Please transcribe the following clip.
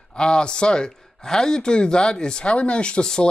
So how you do that is how we managed to select.